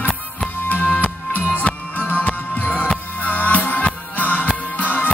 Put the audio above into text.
สารวันเดินหน้าเดินหน้าเดินหน้า